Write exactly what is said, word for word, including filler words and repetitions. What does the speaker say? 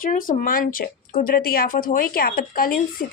સન્માન છે. કુદરતી આફત હોય કે આપતકાલીન સ્થિતિ.